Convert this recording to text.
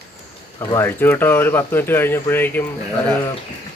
അപ്പോൾ അഴിച്ചു വിട്ട ഒരു 10 മിനിറ്റ് കഴിഞ്ഞപ്പോഴേക്കും അത്.